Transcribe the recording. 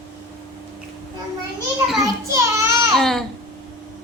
நான் மண்டியில வச்சேன். ஆ.